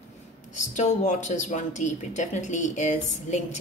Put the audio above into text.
Still waters run deep. It definitely is linked.